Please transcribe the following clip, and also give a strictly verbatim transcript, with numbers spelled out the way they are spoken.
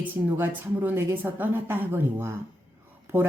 진노가 참으로 내게서 떠났다 하거니와. 보라.